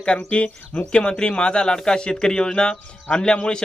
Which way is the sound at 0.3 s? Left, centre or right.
Left.